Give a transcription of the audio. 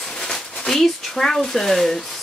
These trousers.